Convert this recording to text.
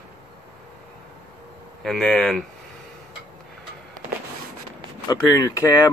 And then up here in your cab,